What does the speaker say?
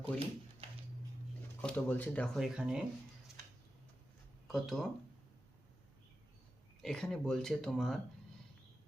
করি। কত বলছে দেখো এখানে, কত এখানে বলছে তোমার।